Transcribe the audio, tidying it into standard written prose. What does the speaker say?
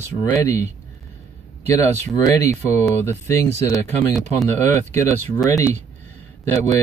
Ready. Get us ready for the things that are coming upon the earth. Get us ready that